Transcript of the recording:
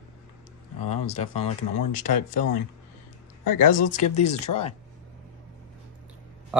Oh, that was definitely like an orange type filling. All right, guys, let's give these a try.